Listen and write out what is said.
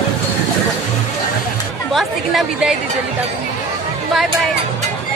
Bus କିନା ବିଦାୟ ଦେଇଦେଲି ତାକୁ। Bye bye.